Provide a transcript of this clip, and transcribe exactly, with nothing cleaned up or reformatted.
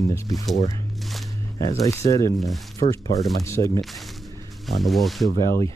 This before. As I said in the first part of my segment on the Wallkill Valley.